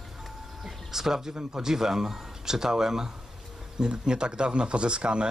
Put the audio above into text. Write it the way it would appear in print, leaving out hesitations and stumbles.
Z prawdziwym podziwem czytałem nie tak dawno pozyskane.